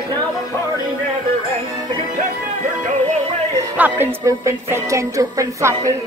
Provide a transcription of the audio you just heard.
Now the party never ends. The good times never go away. It's Poppin', spoopin', fakin', dupin', floppin'.